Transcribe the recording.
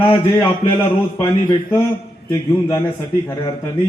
जे आपल्याला रोज पाणी भेटतं ते घेऊन जाण्यासाठी खऱ्या अर्थाने.